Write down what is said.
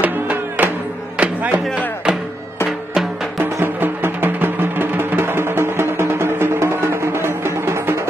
Side থেকে দেখা।